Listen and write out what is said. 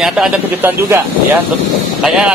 Ternyata ada kejutan juga ya. Kayak.